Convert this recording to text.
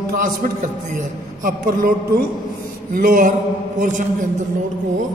Transmit करती है, upper load to lower portion के अंदर लोड को।